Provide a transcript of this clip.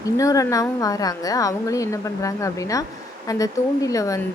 இன்னொரு அண்ணாவும் வராங்க. அவங்களும் என்ன பண்ணுறாங்க அப்படின்னா, அந்த தூண்டில வந்து.